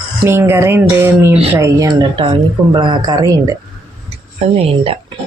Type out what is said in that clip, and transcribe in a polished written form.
മീൻ കറി ഉണ്ട്, മീൻ ഫ്രൈ ഉണ്ട് കേട്ടോ. ഇനി കുമ്പളങ്ങ കറി ഉണ്ട്, അത് വേണ്ട.